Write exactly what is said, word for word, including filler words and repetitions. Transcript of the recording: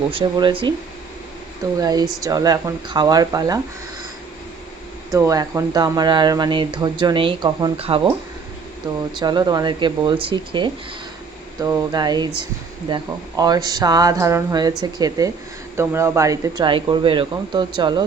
বসে পড়েছি। তো গাইস চলো এখন খাওয়ার পালা। তো এখন তো আমার আর মানে ধৈর্য নেই কখন খাবো। তো চলো তোমাদেরকে বলছি খেয়ে। তো গাইজ দেখো অসাধারণ হয়েছে খেতে, তোমরাও বাড়িতে ট্রাই করবে এরকম। তো চলো।